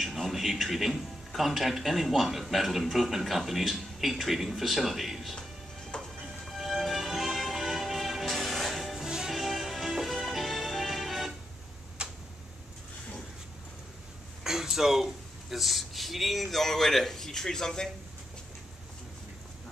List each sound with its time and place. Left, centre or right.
0.0 s a man's voice: centre
5.9 s music: centre
6.4 s music: centre
12.0 s tick-tock: centre
14.4 s speech: centre